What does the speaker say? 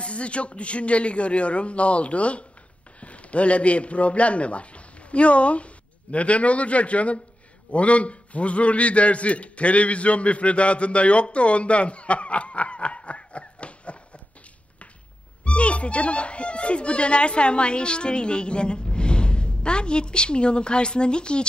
Sizi çok düşünceli görüyorum. Ne oldu? Böyle bir problem mi var? Yo. Neden olacak canım? Onun fuzuli dersi televizyon müfredatında yoktu ondan. Neyse canım, siz bu döner sermaye işleriyle ilgilenin. Ben 70 milyonun karşısında ne giyeceğim?